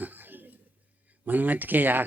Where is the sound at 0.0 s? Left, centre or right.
Right.